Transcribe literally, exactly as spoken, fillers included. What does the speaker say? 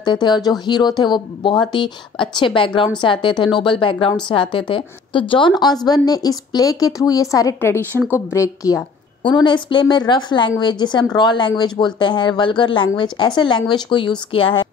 थे और जो हीरो थे वो बहुत ही अच्छे बैकग्राउंड से आते थे, नोबल बैकग्राउंड से आते थे। तो जॉन ऑसबर्न ने इस प्ले के थ्रू ये सारे ट्रेडिशन को ब्रेक किया। उन्होंने इस प्ले में रफ लैंग्वेज, जिसे हम रॉ लैंग्वेज बोलते हैं, वल्गर लैंग्वेज, ऐसे लैंग्वेज को यूज़ किया है।